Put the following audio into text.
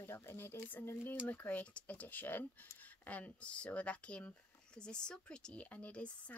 Of, and it is an Illumicrate edition. So that came because it's so pretty, and it is